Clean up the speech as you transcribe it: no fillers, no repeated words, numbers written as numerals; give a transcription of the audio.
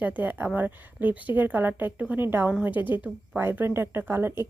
যাতে আমার লিপস্টিকের কালারটা একটুখানি ডাউন হয়ে যায়, যেহেতু ভাইব্রেন্ট একটা কালার।